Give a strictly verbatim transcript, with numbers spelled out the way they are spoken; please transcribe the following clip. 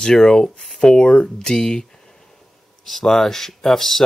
zero four D slash F seven.